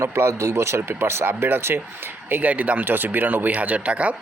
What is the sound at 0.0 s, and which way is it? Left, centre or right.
Speech, right.